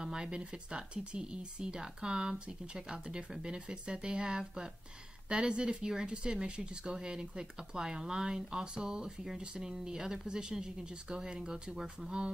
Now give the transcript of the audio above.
mybenefits.ttec.com, so you can check out the different benefits that they have. But that is it. If you're interested, make sure you just go ahead and click apply online. Also, if you're interested in the other positions, you can just go ahead and go to work from home.